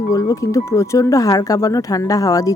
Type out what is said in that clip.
বলবো, কিন্তু প্রচণ্ড হাড় কাঁপানো ঠান্ডা হাওয়া দিচ্ছে।